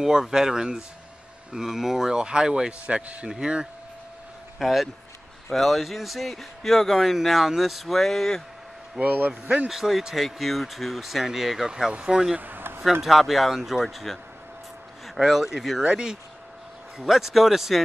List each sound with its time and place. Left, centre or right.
0.0 s speech: centre
4.6 s speech: centre
9.0 s a man's voice: right
9.7 s speech: centre
12.4 s a sound: right
13.0 s speech: centre
17.0 s speech: centre